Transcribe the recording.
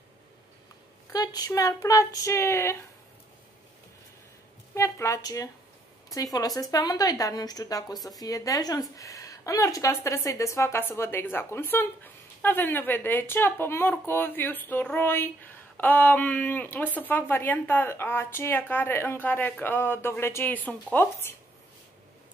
Căci mi-ar place să-i folosesc pe amândoi, dar nu știu dacă o să fie de ajuns. În orice caz trebuie să-i desfac ca să văd exact cum sunt. Avem nevoie de ceapă, morcovi, usturoi. O să fac varianta aceea în care dovleceii sunt copți.